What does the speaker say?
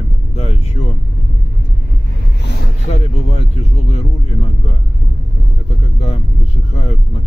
Да, еще на Аксаре бывает тяжелый руль иногда. Это когда высыхают на